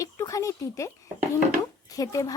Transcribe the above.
একটুখানি তিতে, কিন্তু খেতে।